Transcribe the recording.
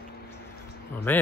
Oh man.